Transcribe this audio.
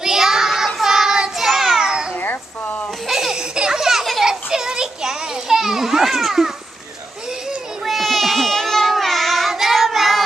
We all fall down. Careful. Okay, let's do it again. Yeah. Way around the